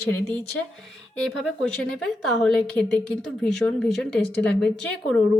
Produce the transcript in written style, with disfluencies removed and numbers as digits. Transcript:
ছেড়ে দিয়েছে। এইভাবে কষে নেবে, তাহলে খেতে কিন্তু ভীষণ ভীষণ টেস্টি লাগবে। যে কোনো।